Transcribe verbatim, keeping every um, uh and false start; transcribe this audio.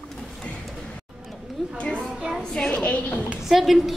Just say eighty. Seventy.